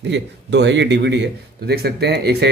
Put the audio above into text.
देखिए दो है, ये डीवीडी है, तो देख सकते हैं एक साइड।